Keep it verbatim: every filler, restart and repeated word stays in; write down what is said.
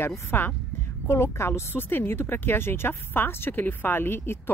O Fá, colocá-lo sustenido para que a gente afaste aquele Fá ali e